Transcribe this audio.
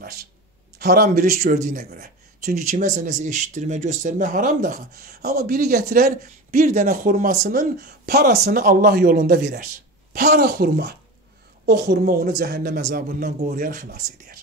Haram bir iş gördüyünə görə. Çünki kiməsə nəsə eşitdirmə, göstərmə haramdır axı. Amma biri gətirər, bir dənə xurmasının parasını Allah yolunda verər. Para xurma. O xurma onu cəhənnəm əzabından qoruyar, xilas edər.